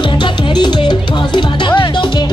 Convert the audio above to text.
Better clear the way, 'cause we bad and we don't care.